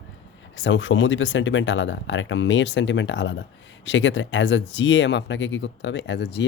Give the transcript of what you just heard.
সৌম্যদীপের sentiment আলাদা, আর একটা মেয়ের সেন্টিমেন্ট আলাদা। সেক্ষেত্রে as a GM আপনাকে কী করতে হবে? As a